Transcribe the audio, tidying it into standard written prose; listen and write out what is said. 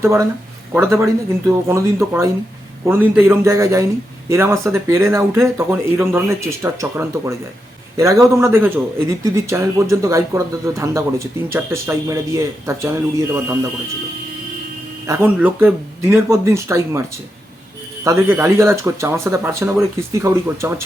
পারে না, করাতে পারি না, কিন্তু কোনোদিন তো করাইনি, কোনোদিন তো এরম জায়গায় যায়নি। এরা আমার সাথে পেরে না উঠে তখন এইরকম ধরনের চেষ্টার চক্রান্ত করে যায়। এর আগেও তোমরা দেখেছো এই দীপ্তিদির চ্যানেল পর্যন্ত গাইড করার ধান্দা করেছে, 3-4টে স্ট্রাইক মেরে দিয়ে তার চ্যানেল উড়িয়ে দেওয়ার ধান্দা করেছিল। এখন লোককে দিনের পর দিন স্ট্রাইক মারছে, তাদেরকে গালিগালাজ করছে, আমার সাথে পারছে না বলে খিস্তি খাউড়ি করছে, আমার।